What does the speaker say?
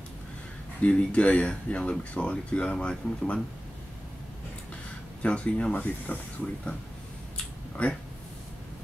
Di liga ya, yang lebih solid segala macam, cuman Chelsea-nya masih tetap kesulitan. Oke.